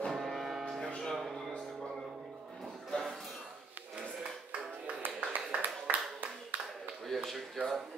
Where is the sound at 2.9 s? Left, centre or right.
Centre.